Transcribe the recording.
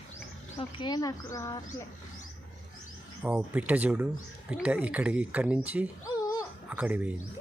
Okay, నాకు రావట్లే. ఓ పిట్ట చూడు, పిట్ట ఇక్కడి నుంచి అక్కడికి పోయింది.